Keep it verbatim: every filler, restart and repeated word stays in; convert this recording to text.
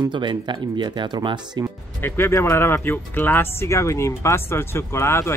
Punto vendita in via Teatro Massimo. E qui abbiamo la rama più classica, quindi impasto al cioccolato.